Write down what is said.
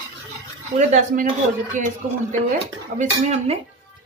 पूरे 10 मिनट हो चुके हैं इसको भूनते हुए। अब इसमें हमने